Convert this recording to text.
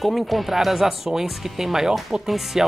Como encontrar as ações que têm maior potencial